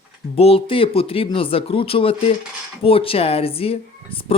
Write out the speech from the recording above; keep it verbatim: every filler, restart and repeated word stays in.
Болти потрібно закручувати по черзі з.